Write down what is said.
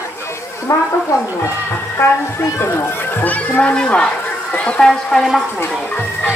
スマートフォンの扱いについてのご質問にはお答えしかねますので。